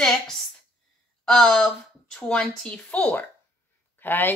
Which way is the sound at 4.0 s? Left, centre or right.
Left.